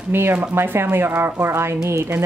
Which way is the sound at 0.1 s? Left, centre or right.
Right.